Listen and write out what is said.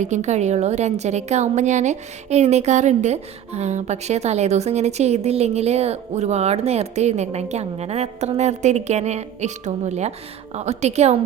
കഴിയുള്ളൂ. ഒരു 5:30 ആകുമ്പോൾ ഞാൻ എഴുന്നേൽക്കാറുണ്ട്. പക്ഷേ തലേദിവസം ഇങ്ങനെ ചെയ്തില്ലെങ്കിൽ ഒരുപാട് നേരത്തെ എഴുന്നേൽക്കണം. എനിക്ക് അങ്ങനെ അത്ര നേരത്തെ ഇരിക്കാൻ ഇഷ്ടമൊന്നുമില്ല. ഒറ്റയ്ക്കാവുമ്പോൾ.